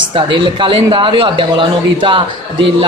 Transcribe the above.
Del calendario abbiamo la novità della